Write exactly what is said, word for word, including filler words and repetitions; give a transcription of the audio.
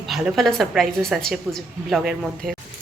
ভালো ভালো সারপ্রাইজেস আছে পুজো ব্লগের মধ্যে।